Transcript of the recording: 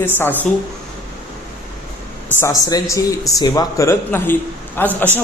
सासू सासऱ्यांची सेवा करत नाहीत. आज अशा.